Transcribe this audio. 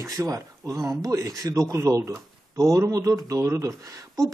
Eksi var. O zaman bu eksi 9 oldu. Doğru mudur? Doğrudur. Bu